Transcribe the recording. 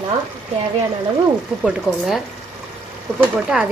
தேவையான அளவு உப்பு போட்டுக்கோங்க. உப்பு போட்டு.